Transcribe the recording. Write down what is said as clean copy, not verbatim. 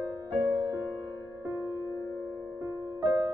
(no speech)